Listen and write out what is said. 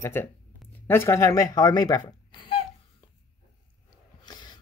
That's it. Now it's got how I made breakfast.